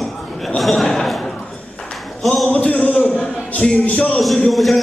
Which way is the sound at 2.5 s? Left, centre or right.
Left.